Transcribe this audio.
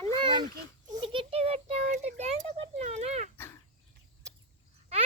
వానికి. ఇంత గట్టి కొట్టినావంటే దేంతో కొట్టినావునా?